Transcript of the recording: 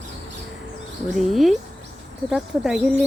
우리 토닥토닥 힐링.